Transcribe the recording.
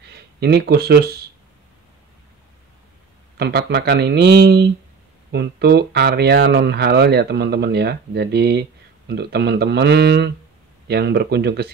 Ini khusus tempat makan ini untuk area non halal ya teman-teman ya. Jadi untuk teman-teman yang berkunjung ke